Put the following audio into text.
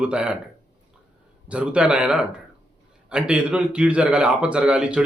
జరుగుతాయా అంటాడు. జరుగుతాయి నాయన అంటాడు. అంటే ఎదురు కీడు జరగాలి, ఆపద జరగాలి, చెడు.